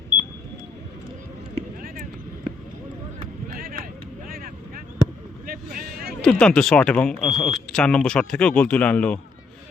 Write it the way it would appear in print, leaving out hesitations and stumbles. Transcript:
দুর্দান্ত শট এবং 4 নম্বর শট থেকেও গোল তুলে আনলো।